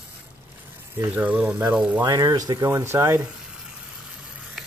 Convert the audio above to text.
Here's our little metal liners that go inside.